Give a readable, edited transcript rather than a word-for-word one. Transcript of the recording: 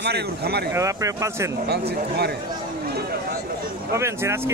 খামারে। আপনি পালছেন? পালছি খামারে। কবে আনছেন আজকে?